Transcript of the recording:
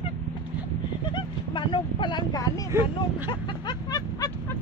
Manog pa lang gani, manog.